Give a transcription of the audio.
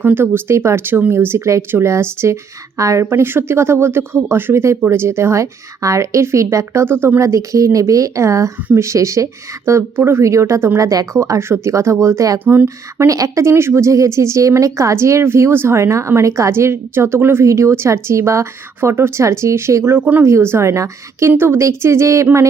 এখন তো বুঝতেই পারছো মিউজিক রাইট চলে আসছে। আর মানে সত্যি কথা বলতে খুব অসুবিধায় পড়ে যেতে হয়। আর এর ফিডব্যাকটাও তো তোমরা দেখেই নেবে শেষে। তো পুরো ভিডিওটা তোমরা দেখো। আর সত্যি কথা বলতে এখন মানে একটা জিনিস বুঝে গেছি যে মানে কাজের ভিউজ হয় না, মানে কাজের যতগুলো ভিডিও ছাড়ছি বা ফটো ছাড়ছি সেগুলোর কোনো ভিউজ হয় না, কিন্তু দেখছি যে মানে।